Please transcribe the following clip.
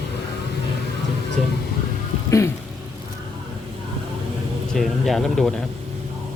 เจ็บ โอเคน้ำยาเริ่มดูดนะครับ